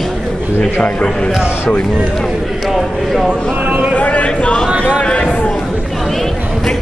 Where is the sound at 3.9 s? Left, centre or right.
Left.